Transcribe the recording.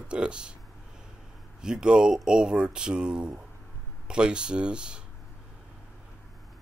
This. You go over to places.